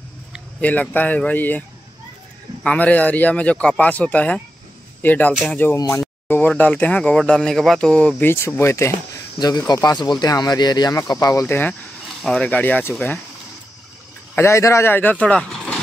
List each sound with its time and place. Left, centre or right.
0.6 s speech: centre
2.6 s speech: centre
8.2 s speech: left
9.8 s speech: left
11.1 s speech: left
11.4 s speech: left
12.2 s speech: centre
12.4 s speech: centre
14.3 s speech: left; by 15.4 s centre
15.4 s vehicle: centre